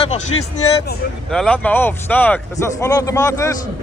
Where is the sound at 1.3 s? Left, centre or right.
Centre.